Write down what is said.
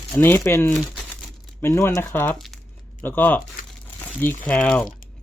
อันนี้เป็น manual นะครับ แล้วก็ decal.